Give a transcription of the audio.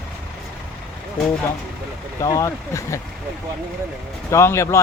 ปูบอกจอ จองเรียบร้อย